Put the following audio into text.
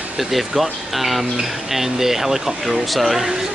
that they've got, and their helicopter also.